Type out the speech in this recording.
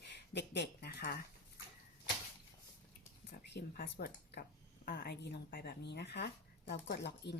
เด็กๆนะคะ จะพิมพ์ password กับ ID ลงไปแบบนี้นะคะ เรากด login.